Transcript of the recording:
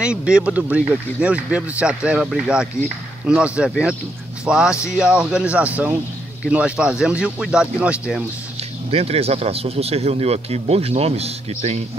Nem bêbado briga aqui, nem os bêbados se atrevem a brigar aqui no nosso evento, face à organização que nós fazemos e o cuidado que nós temos. Dentre as atrações, você reuniu aqui bons nomes que têm